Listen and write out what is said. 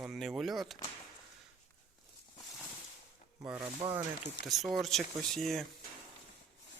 Нивольот. Барабани, тут тесорчик ось є.